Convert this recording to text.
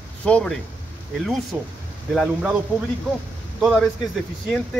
Sobre el uso del alumbrado público, toda vez que es deficiente.